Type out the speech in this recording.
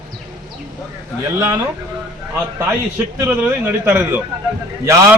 ಎಲ್ಲಾನು ಆ ತಾಯಿ ಶಕ್ತಿ ಇರೋದ್ರಿಂದ ನಡೀತಾ ಇರೋದು. ಯಾರು.